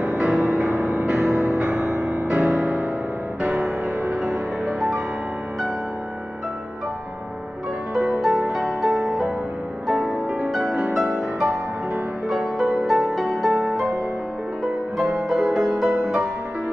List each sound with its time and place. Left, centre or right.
0.0 s music: centre
4.7 s music: centre
8.0 s music: centre
15.0 s music: centre